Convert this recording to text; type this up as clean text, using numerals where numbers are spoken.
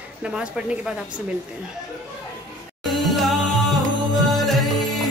नमाज़ पढ़ने के बाद आपसे मिलते हैं।